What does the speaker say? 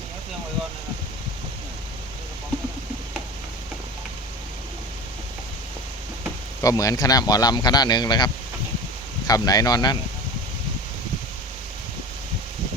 ก็เหมือนคณะหมอลำคณะหนึ่งแหละครับ คำไหนนอนนั่น